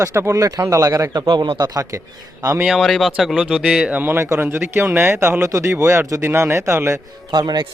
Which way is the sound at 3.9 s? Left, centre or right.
Right.